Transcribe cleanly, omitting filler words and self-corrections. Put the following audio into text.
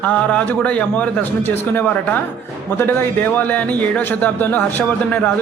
ఆ రాజు కూడా ఈ అమ్మవారి దర్శనం చేసుకునేవారట. మొదటగా ఈ దేవాలయాన్ని 7వ శతాబ్దంలో హర్షవర్ధన్ అనే రాజు